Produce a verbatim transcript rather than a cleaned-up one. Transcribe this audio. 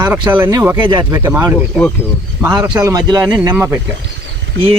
మహావృక్షాలన్నీ ఒకే జాతి పెట్టా, మామిడి పెట్టా. Okay okay. మహావృక్షాల మధ్యలో అన్ని నిమ్మ పెట్టా. ఈ.